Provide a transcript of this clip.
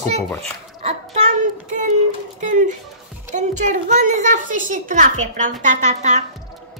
Kupować. A tamten, ten czerwony zawsze się trafia, prawda, tata?